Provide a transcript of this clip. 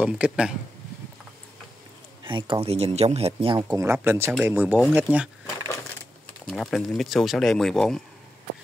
Bơm kích này. Hai con thì nhìn giống hệt nhau, cùng lắp lên 6D14 hết nhá. Cùng lắp lên Mitsu 6D14.